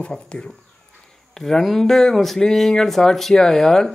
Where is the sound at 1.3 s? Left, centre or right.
Centre.